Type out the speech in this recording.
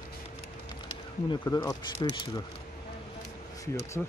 Bu ne kadar? 65 lira fiyatı.